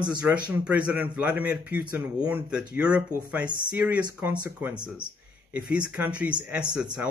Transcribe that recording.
As Russian President Vladimir Putin warned that Europe will face serious consequences if his country's assets held